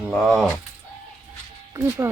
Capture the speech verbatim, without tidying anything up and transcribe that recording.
না।